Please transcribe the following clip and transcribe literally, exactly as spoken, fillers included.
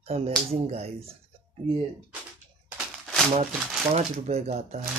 Amazing guys, ये मात्र पाँच रुपए का आता है।